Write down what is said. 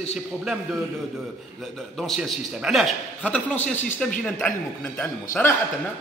Ces problèmes d'ancien système. علاش؟ خاطر في l'ancien système جينا نتعلموا، كنا نتعلموا صراحة.